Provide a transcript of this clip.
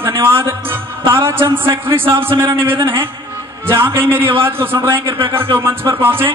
धन्यवाद। ताराचंद सेक्रेटरी साहब से मेरा निवेदन है, जहां कहीं मेरी आवाज को सुन रहे हैं कृपया करके वो मंच पर पहुंचे।